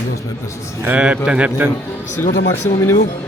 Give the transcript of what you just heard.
Hepten hepten. Sigorta maksimum minimum?